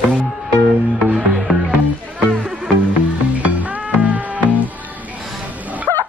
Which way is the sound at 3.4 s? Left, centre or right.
Right.